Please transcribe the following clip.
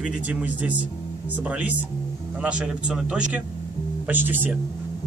Видите, мы здесь собрались на нашей репетиционной точке. Почти все.